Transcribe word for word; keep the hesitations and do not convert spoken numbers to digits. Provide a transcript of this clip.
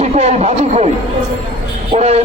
কই ভাজি কই ওরা।